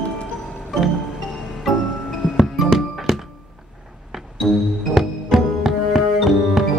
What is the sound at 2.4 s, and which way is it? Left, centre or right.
Music, centre.